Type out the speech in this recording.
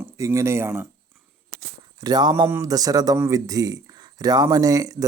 ഇങ്ങനെയാണ്: രാമം ദശരഥം വിദ്ധി, രാമനെ.